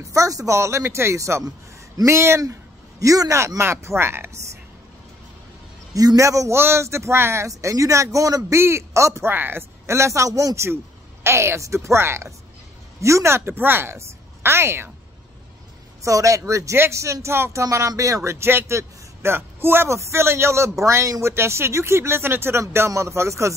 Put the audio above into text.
First of all, let me tell you something. Men, you're not my prize. You never was the prize, and you're not going to be a prize unless I want you as the prize. You're not the prize. I am. So that rejection talk, talking about I'm being rejected, the whoever filling your little brain with that shit, you keep listening to them dumb motherfuckers, because